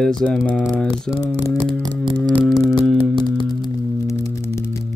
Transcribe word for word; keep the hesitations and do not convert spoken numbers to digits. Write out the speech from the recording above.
Is my son.